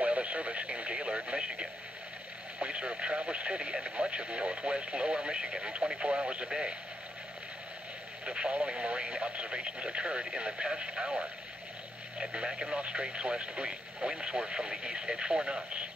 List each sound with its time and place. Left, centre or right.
0.0 s speech: right
8.3 s speech: right